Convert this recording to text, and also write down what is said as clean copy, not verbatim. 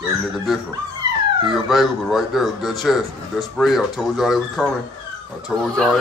That nigga different. He available right there with that chest, with that spread. I told y'all it was coming. I told y'all.